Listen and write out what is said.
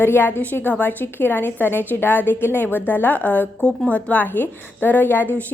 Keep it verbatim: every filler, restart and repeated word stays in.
तर या दिवशी गव्हाची खीर आणि चण्याची डाळ देखील नैवेद्याला खूप महत्त्व आहे. तर या दिवशी.